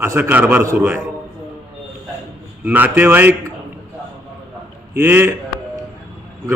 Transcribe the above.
असा कारभार सुरू आहे. नातेवाईक हे.